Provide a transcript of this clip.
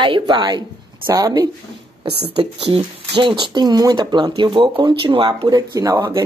Aí vai, sabe? Essas daqui. Gente, tem muita planta. E eu vou continuar por aqui na